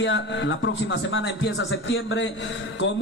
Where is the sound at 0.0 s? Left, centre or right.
Left.